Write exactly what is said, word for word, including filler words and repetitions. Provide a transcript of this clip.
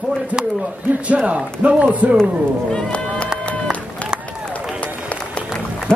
forty-two, Uchenna Nwosu.